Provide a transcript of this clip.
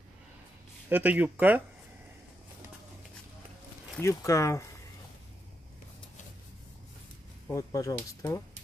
Это юбка. Юбка. Вот, пожалуйста.